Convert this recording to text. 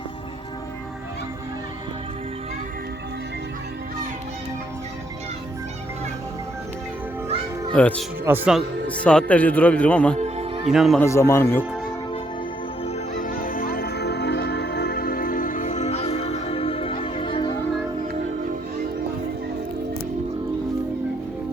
Evet, aslında saatlerce durabilirim ama inan bana zamanım yok.